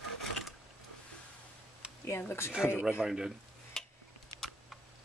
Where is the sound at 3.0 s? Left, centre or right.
Centre.